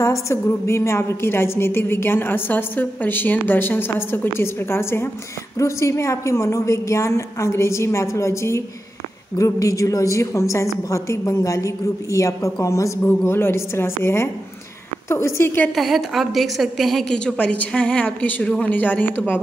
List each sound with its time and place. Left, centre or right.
0.0 s a woman's voice: left
5.6 s a woman's voice: left
13.0 s a woman's voice: left
15.7 s a woman's voice: centre
17.1 s a woman's voice: centre; by 19.4 s left